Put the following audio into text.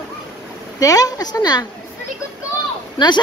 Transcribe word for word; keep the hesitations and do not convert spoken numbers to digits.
De, asa na? Sa likod ko! Nasa